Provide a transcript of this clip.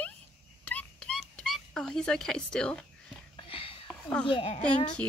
Tweet, tweet, tweet. Oh, he's okay still. Oh, yeah. Thank you.